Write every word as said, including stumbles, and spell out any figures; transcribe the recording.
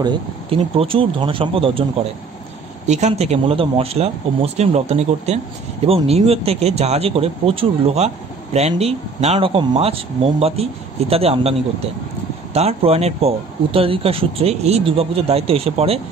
করে তিনি প্রচুর ধনসম্পদ অর্জন করেন। এখান থেকে মূলত মশলা ও মসলিন রপ্তানি করতেন এবং নিউ ইয়র্ক থেকে জাহাজে করে প্রচুর লোহা, ব্র্যান্ডি, নানা রকম মাছ, মোমবাতি ইত্যাদি আমদানি করতেন। তার প্রয়াণের পর উত্তরাধিকার সূত্রে এই দুর্গাপুজোর দায়িত্ব এসে পড়ে।